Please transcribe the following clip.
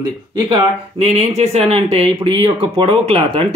ఇక నేనేం చేశానంటే ఇప్పుడు ఈ యొక్క పొడవు క్లాత్ అంటే